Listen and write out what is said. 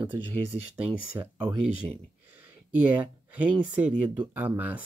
De resistência ao regime e é reinserido à massa.